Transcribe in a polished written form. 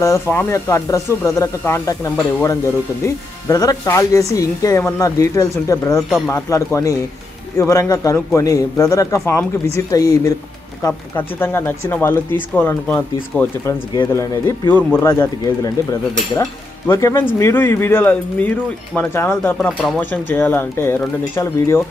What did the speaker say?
Form యొక్క address, brother యొక్క contact number ఇవ్వడం జరుగుతుంది. బ్రదర్కి కాల్ చేసి ఇంకా ఏమన్నా డీటెయిల్స్ ఉంటే బ్రదర్తో మాట్లాడుకొని వివరంగా కనుక్కొని బ్రదర్ యొక్క ఫామ్కి విజిట్ అయ్యి మీరు ఖచ్చితంగా నచ్చిన వాళ్ళు తీసుకోవాలనుకున్న తీసుకోవచ్చు ఫ్రెండ్స్. గేదెలు అనేది ప్యూర్ ముర్రా జాతి గేదెలు అండి బ్రదర్ దగ్గర. ఓకే ఫ్రెండ్స్, మీరు ఈ వీడియోలో మీరు మన ఛానల్ తరపున ప్రమోషన్ చేయాలంటే 2 నిమిషాల వీడియో.